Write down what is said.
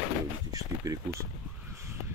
Энергетический перекус.